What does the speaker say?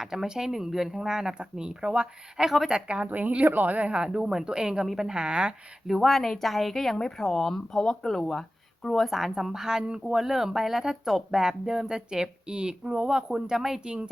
อาจจะไม่ใช่1เดือนข้างหน้านับจากนี้ เพราะว่าให้เขาไปจัดการตัวเองให้เรียบร้อยเลยค่ะ ดูเหมือนตัวเองก็มีปัญหา หรือว่าในใจก็ยังไม่พร้อม เพราะว่ากลัว กลัวสานสัมพันธ์ กลัวเริ่มไปแล้วถ้าจบแบบเดิมจะเจ็บอีก กลัวว่าคุณจะไม่จริง